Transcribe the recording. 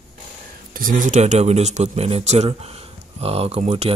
Di sini sudah ada Windows Boot Manager, kemudian.